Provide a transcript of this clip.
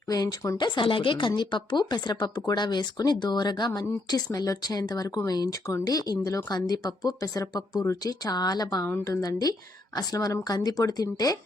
వేయించుకుంటే అలాగే కందిపప్పు, పెసరపప్పు కూడా వేసుకుని దోరగా మంచి స్మెల్ వచ్చేంత వరకు వేయించుకోండి. ఇందులో కందిపప్పు, పెసరపప్పు రుచి చాలా బాగుంటుందండి. అసలు మనం కందిపొడి తింటే.